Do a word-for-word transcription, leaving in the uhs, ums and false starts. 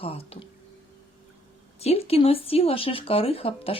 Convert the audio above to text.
Хату. Тільки-но сіла Шишкариха.